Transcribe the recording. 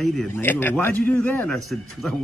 They did. And they go, why'd you do that? And I said, because I